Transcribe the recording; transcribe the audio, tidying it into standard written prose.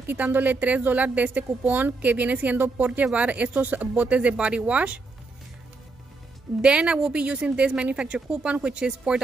Quitándole $3 de este cupón que viene siendo por llevar estos botes de body wash. Then I will be using this manufacturer coupon, which is $4.